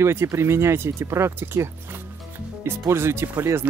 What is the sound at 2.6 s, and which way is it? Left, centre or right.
Speech, right.